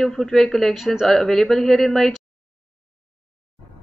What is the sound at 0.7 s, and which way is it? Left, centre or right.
Speech, centre.